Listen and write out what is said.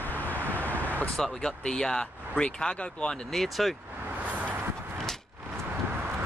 Looks like we got the rear cargo blind in there too.